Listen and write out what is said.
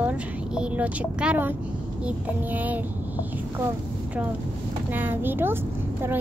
Y lo checaron y tenía el coronavirus, pero.